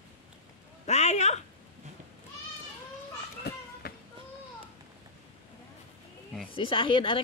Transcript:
Ayo. Si Sahid arek.